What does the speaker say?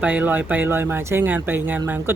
ไปลอยไปลอยมาใช้งานไปงานมาก็